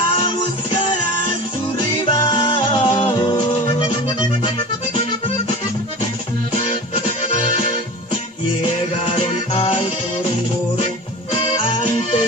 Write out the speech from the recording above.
A buscar a su rival. Llegaron al Torongoro antes.